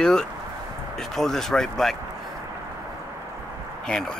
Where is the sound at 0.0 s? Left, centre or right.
Centre.